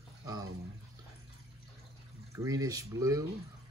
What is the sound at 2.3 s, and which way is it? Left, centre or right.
Speech, centre.